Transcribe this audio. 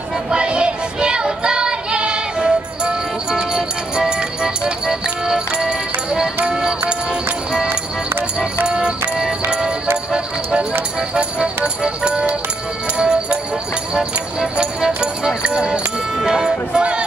Поедешь, не утонешь.